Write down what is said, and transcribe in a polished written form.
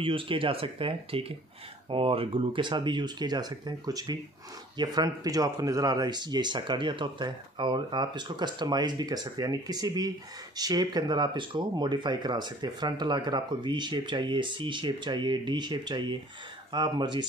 Use किया जा सकता है, ठीक है, और ग्लू के साथ भी यूज़ किया जा सकता है, कुछ भी। ये फ्रंट पे जो आपको नज़र आ रहा है ये हिस्सा कट जाता होता है और आप इसको कस्टमाइज़ भी कर सकते हैं, यानी किसी भी शेप के अंदर आप इसको मॉडिफाई करा सकते हैं। फ्रंट अगर आपको वी शेप चाहिए, सी शेप चाहिए, डी शेप चाहिए, आप मर्ज़ी।